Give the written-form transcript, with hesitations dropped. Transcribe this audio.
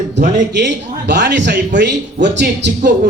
ధ్వనికి బానిస అయిపోయి వచ్చి చిక్కు.